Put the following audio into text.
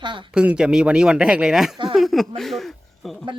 ค่ะ เพิ่งจะมีวันนี้วันแรกเลยนะ ก็มันหลุด มัน